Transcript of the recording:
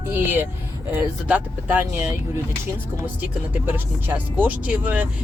І задати питання Юрію Нечинському, стільки на теперішній час коштів.